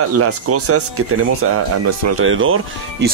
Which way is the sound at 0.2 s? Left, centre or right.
Right.